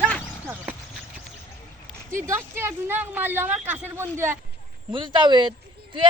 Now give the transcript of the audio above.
তুই 10 টাকা দুনা মারলো আমার কাছের বন্ধু। বুঝতে হবে তুই।